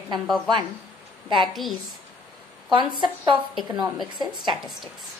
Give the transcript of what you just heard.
Number 1, that is concept of economics and statistics.